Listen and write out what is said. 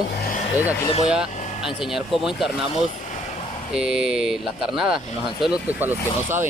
Entonces aquí les voy a enseñar cómo encarnamos la carnada en los anzuelos, pues para los que no saben.